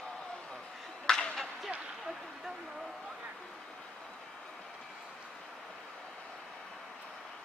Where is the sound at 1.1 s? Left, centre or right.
Centre.